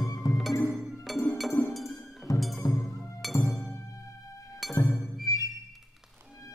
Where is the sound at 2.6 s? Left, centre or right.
Left.